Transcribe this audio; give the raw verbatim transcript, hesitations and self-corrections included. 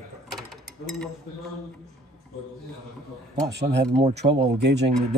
Gosh, I'm having more trouble engaging the